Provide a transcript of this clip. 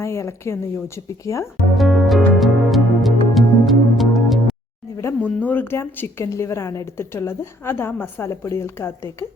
ഇളക്കി ഒന്ന് യോജിപ്പിക്കുക. ഇവിടെ 300 ഗ്രാം ചിക്കൻ ലിവറാണ് എടുത്തിട്ടുള്ളത്. അത് ആ മസാലപ്പൊടികൾക്കകത്തേക്ക്